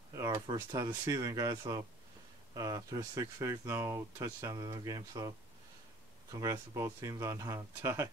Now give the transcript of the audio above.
Our first tie of the season, guys. So after 6-6, no touchdowns in the game. So congrats to both teams on tie.